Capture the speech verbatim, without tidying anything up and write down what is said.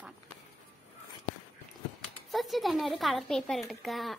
First തന്നെ ഒരു colour paper എടുക്കുക.